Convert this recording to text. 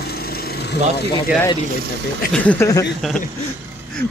वापसी के किराया नहीं बचना फिर।